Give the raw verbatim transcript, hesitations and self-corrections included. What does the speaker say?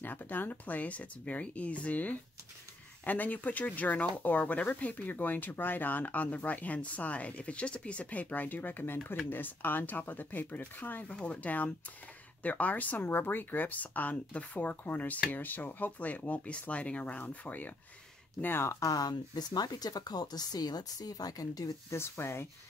Snap it down into place. It's very easy. And then you put your journal or whatever paper you're going to write on on the right-hand side. If it's just a piece of paper, I do recommend putting this on top of the paper to kind of hold it down. There are some rubbery grips on the four corners here, so hopefully it won't be sliding around for you. Now, um, this might be difficult to see. Let's see if I can do it this way.